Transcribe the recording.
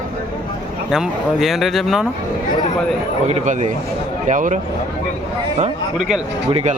ఏం రేట్ చెప్పినాను? 1.10. ఎవరు? గుడికెల్. గుడికల్.